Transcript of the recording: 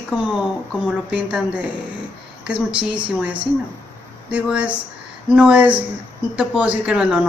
Como lo pintan de que es muchísimo y así, ¿no? Digo, no te puedo decir que no es lo